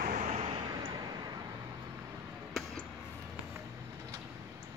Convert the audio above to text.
(no speech)